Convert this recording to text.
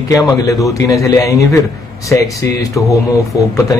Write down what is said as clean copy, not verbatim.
के हम अगले 2-3 ऐसे ले आएंगे फिर सेक्सिस्ट, होमोफोब, पता।